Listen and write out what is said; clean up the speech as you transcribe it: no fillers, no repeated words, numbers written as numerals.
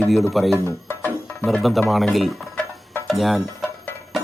ബീവിയോട് പറയുന്നു, നിർബന്ധമാണെങ്കിൽ ഞാൻ